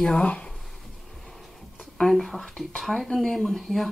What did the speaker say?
Hier einfach die Teile nehmen und hier.